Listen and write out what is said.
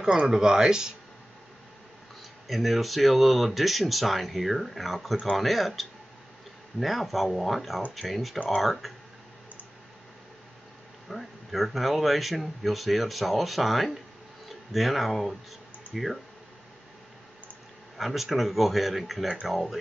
Click on a device, and you'll see a little addition sign here, and I'll click on it. Now if I want, I'll change to arc. All right, there's my elevation. You'll see it's all assigned. Then I'll here. I'm just going to go ahead and connect all